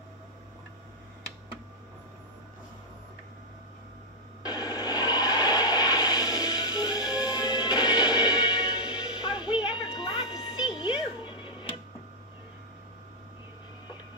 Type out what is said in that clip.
Are we ever glad to see you?